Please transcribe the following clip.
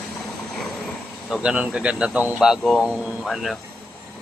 So ganun kaganda tong bagong ano.